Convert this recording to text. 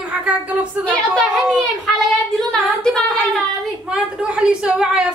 Maxaa kaa galabsada? Ee abaa haniyey, maxaa lagaa dilana? Hanti baa leedahay adi. Maanta dhan waxa liisoo wacaya.